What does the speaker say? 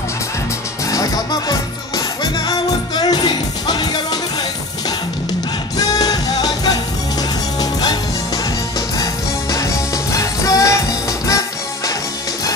I got my 42 when I was 13. I got on the plane. Then I got.